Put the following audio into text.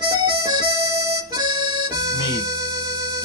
Mi.